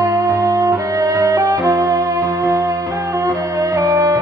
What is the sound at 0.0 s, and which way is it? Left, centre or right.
Music, right.